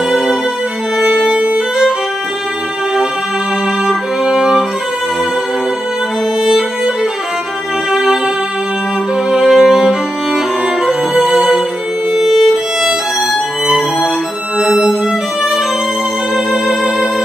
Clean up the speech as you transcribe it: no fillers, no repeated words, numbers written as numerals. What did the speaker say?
(no speech)